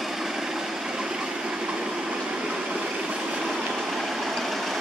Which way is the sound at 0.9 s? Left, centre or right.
Right.